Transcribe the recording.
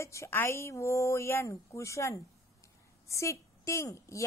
CUSHION cushion. Sitting.